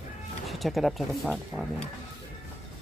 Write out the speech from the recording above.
She took it up to the front for me.